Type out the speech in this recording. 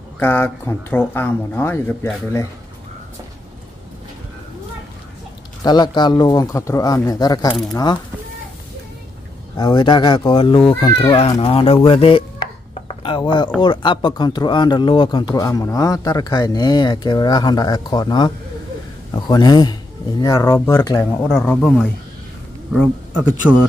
กา control arm เนาะอยู่กับยาดูเลย แต่ละกา lower control arm เนี่ยแต่ละคันเนาะ เอาไว้ตาก็ lower control arm เนาะเดี๋ยวเวท เอาไว้ upper control arm กับ lower control arm เนาะแต่ละคันนี่เกี่ยวกับ Honda Accord เนาะ คนนี้นี่ rubber กลายมาโอ้ rubber ไหม ก็ชู